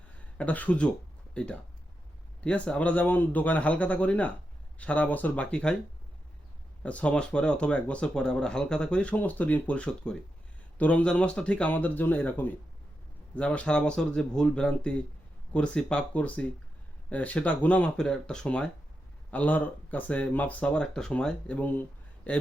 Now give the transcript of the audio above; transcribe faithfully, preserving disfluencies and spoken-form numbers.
একটা সুযোগ এটা, ঠিক আছে? আমরা যেমন দোকানে হালখাতা করি না, সারা বছর বাকি খাই, ছ মাস পরে অথবা এক বছর পরে আমরা হালখাতা করি, সমস্ত ঋণ পরিশোধ করি। তো রমজান মাসটা ঠিক আমাদের জন্য এরকমই, যে আমরা সারা বছর যে ভুল ভ্রান্তি করছি, পাপ করছি, সেটা গুনাহ মাফের একটা সময়, আল্লাহর কাছে মাপ চাওয়ার একটা সময় এবং। এই।